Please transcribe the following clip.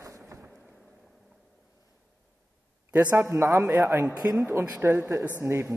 Deshalb nahm er ein Kind und stellte es neben